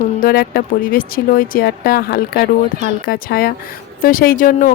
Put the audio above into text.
সুন্দর একটা পরিবেশ ছিল ওই চেয়ারটা, হালকা রোদ হালকা ছায়া, তো সেই জন্য।